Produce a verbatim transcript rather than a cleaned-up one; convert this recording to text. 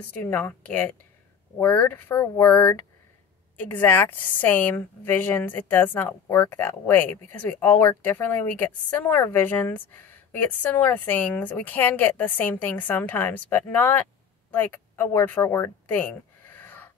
Do not get word for word exact same visions. It does not work that way because we all work differently. We get similar visions, we get similar things. We can get the same thing sometimes, but not like a word for word thing.